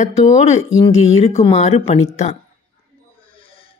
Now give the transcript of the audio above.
இனத்தோடு இங்கு இருக்குமாறு பணித்தான்.